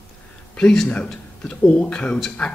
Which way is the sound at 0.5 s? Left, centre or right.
Centre.